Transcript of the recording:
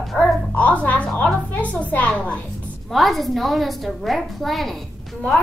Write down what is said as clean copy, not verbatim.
Earth also has artificial satellites. Mars is known as the red planet. Mars